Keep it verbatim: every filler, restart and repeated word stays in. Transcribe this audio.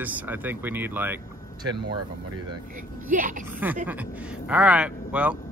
I think we need like ten more of them. What do you think? Yes. All right. Well,